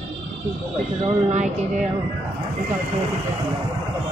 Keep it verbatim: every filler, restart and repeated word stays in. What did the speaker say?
Petrol नाई के है और उनका फेंक दिया।